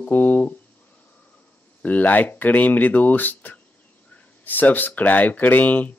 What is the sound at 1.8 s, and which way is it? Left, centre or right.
Speech, left.